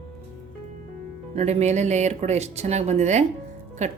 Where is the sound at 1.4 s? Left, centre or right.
Right.